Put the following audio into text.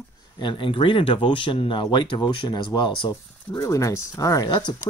And great in devotion, white devotion as well. So really nice. All right, that's a